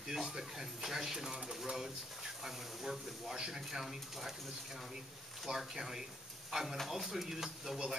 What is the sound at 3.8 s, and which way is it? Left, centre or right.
Speech, centre.